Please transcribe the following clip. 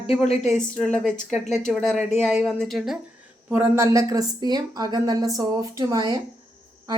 അടിപൊളി ടേസ്റ്റിലുള്ള veg cutlet ഇവിടെ റെഡിയായി വന്നിട്ടുണ്ട്. പുറം നല്ല ക്രിസ്പിയും അകം നല്ല സോഫ്റ്റുമായ.